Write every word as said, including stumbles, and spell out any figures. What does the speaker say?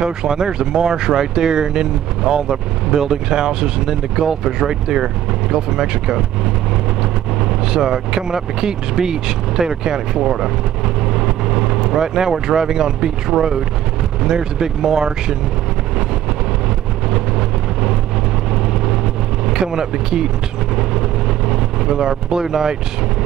Coastline. There's the marsh right there, and then all the buildings, houses, and then the Gulf is right there, Gulf of Mexico. So coming up to Keaton's Beach, Taylor County, Florida. Right now we're driving on Beach Road, and there's the big marsh, and coming up to Keaton's with our Blue Knights.